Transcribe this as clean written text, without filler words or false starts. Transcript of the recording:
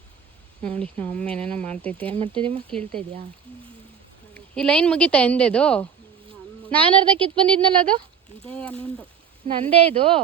ನೋಡಿ, ನಮ್ಮ ಅಮ್ಮ ಏನೇನೋ ಮಾಡ್ತೈತೆ. ಏನು ಮಾಡ್ತಿದ್ದೀಮ್ಮ? ಕೇಳ್ತಾ ಇದೆಯಾ? ಈ ಲೈನ್ ಮುಗೀತಾ ಎಂದೆದು? ನಾನು ಅರ್ಧ ಕಿತ್ ಬಂದಿದ್ನಲ್ಲ, ಅದು ಇದೇ ನಿಂದು. ನಂದೇ ಇದು.